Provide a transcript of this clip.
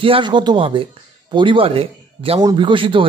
ইতিহাসগতভাবে পরিবারে যেমন বিকশিত।